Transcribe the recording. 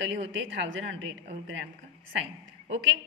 होते 1000, 100 और ग्राम का साइन। ओके।